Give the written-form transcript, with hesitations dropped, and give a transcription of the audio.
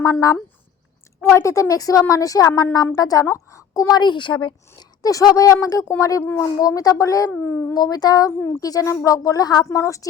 আমার নাম ওয়াইটিতে ম্যাক্সিমাম মানুষই আমার নামটা জানো কুমারী হিসাবে। তো সবাই আমাকে কুমারী মৌমিতা বলে, মৌমিতা kitchen and blog বলে হাফ মানুষ।